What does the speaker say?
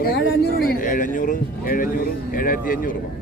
7,500 7,500 7,500 7,500 രൂപ.